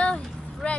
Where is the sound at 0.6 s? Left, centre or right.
Left.